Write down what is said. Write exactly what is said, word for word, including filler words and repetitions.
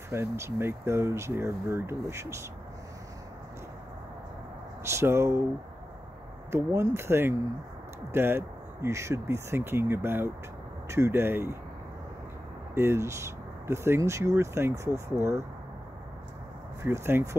Friends and make those. They are very delicious. So the one thing that you should be thinking about today is the things you were thankful for. If you're thankful